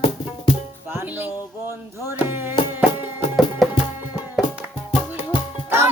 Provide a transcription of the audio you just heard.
প্রাণ বন্ধুরে।